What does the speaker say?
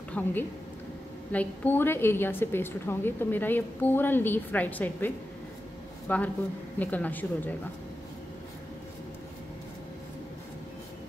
उठाऊंगी, like पूरे area से paste उठाऊंगी, तो मेरा ये पूरा leaf right side पे बाहर को निकलना शुरू हो जाएगा।